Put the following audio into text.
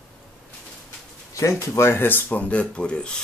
Quem que vai responder por isso?